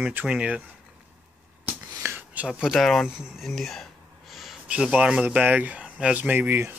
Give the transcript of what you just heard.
Between it. So I put that on to the bottom of the bag. That's maybe.